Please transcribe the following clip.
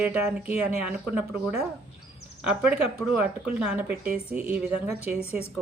చేయడానికి అని అనుకున్నప్పుడు కూడా అప్పటికప్పుడు అటుకులు నానబెట్టేసి ఈ విధంగా చేసేసుకో.